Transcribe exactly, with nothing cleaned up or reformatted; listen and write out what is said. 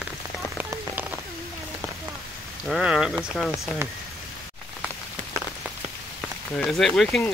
Alright, let's go and see. Is that working?